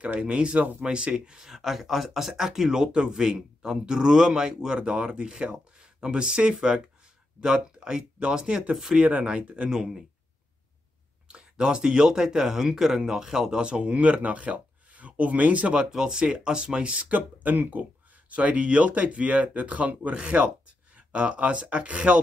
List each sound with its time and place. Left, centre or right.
0.2 s speech: right
1.4 s speech: centre
8.7 s speech: centre
9.4 s speech: right
9.7 s speech: centre
11.2 s speech: right
13.9 s speech: right
15.9 s speech: centre
17.0 s speech: right
18.3 s speech: right